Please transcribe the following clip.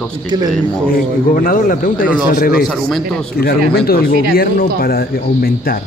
Que creemos. Gobernador, la pregunta es al revés. El argumento del gobierno para aumentar.